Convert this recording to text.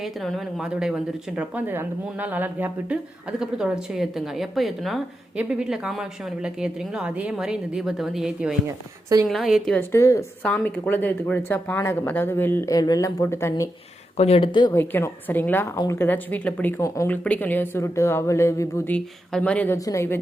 ஏற்றினோடனே எனக்கு மாதவிடாய் வந்துருச்சுன்றப்போ அந்த அந்த 3 நாள் நல்லா கேப் விட்டு அதுக்கப்புறம் தொடர்ச்சியாக ஏற்றுங்க. எப்போ ஏற்றுனா, எப்படி வீட்டில் காமாட்சி அம்மன் விளக்கு ஏற்றுறீங்களோ அதே மாதிரி இந்த தீபத்தை வந்து ஏற்றி வைங்க. சரிங்களா? ஏற்றி வச்சுட்டு சாமிக்கு குலதெய்வத்துக்கு விழிச்சா பானகம், அதாவது வெல்லம் போட்டு தண்ணி கொஞ்சம் எடுத்து வைக்கணும். சரிங்களா? அவங்களுக்கு ஏதாச்சும் வீட்டில் பிடிக்கும், அவங்களுக்கு பிடிக்கும் இல்லையா, சுருட்டு, அவல், விபூதி, அது மாதிரி ஏதாச்சும் நைவேத்தியம்.